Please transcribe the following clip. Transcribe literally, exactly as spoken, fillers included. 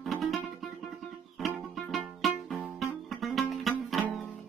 (no speech)